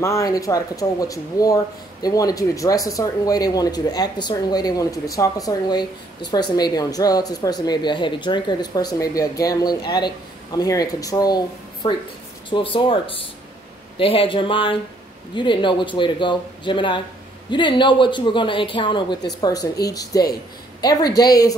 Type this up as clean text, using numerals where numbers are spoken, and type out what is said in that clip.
Mind. They try to control what you wore. They wanted you to dress a certain way. They wanted you to act a certain way. They wanted you to talk a certain way. This person may be on drugs. This person may be a heavy drinker. This person may be a gambling addict. I'm hearing control freak. Two of Swords. They had your mind. You didn't know which way to go, Gemini. You didn't know what you were going to encounter with this person each day. Every day is